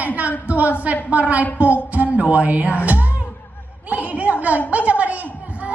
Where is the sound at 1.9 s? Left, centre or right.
Right.